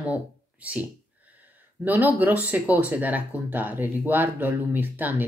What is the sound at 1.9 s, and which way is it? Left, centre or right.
Speech, right.